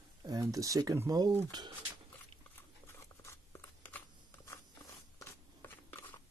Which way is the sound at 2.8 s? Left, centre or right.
Centre.